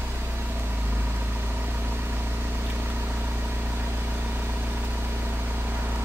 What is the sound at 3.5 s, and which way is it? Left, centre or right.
Vehicle, right.